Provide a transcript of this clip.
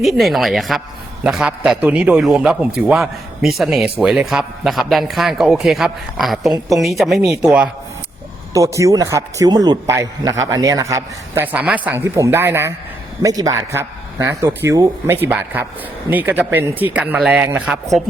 ดๆหน่อยๆอะครับนะครับ แต่ตัวนี้โดยรวมแล้วผมถือว่ามีเสน่ห์สวยเลยครับนะครับ ด้านข้างก็โอเคครับตรงนี้จะไม่มีตัวคิ้วนะครับ คิ้วมันหลุดไปนะครับ อันเนี้ยนะครับ แต่สามารถสั่งที่ผมได้นะ ไม่กี่บาทครับนะตัวคิ้วไม่กี่บาทครับ นี่ก็จะเป็นที่กันแมลงนะครับ ครบ